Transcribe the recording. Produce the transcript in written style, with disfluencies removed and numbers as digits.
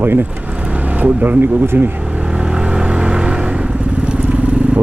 भाई ने, कोई डर नहीं, कोई कुछ नहीं।